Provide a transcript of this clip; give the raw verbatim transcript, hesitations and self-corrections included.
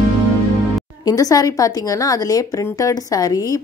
இந்த சாரீ பார்த்தீங்கன்னா அதுலேயே பிரிண்டட் சாரீ.